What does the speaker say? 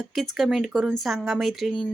नक्कीच कमेंट करून सांगा मैत्रिणींनो.